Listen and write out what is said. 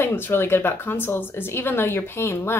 Thing that's really good about consoles is even though you're paying less,